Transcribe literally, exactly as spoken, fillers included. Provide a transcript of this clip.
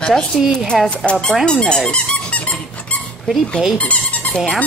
Dusty has a brown nose. Pretty baby. Okay, I'm